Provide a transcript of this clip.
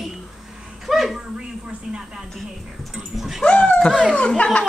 Come on. We're reinforcing that bad behavior. Good.